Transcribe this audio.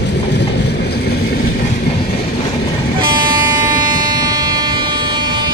(no speech)